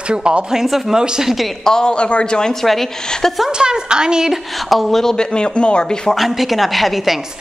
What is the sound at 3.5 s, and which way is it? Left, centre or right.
Speech, right.